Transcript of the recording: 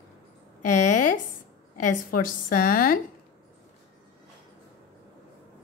S, S for sun.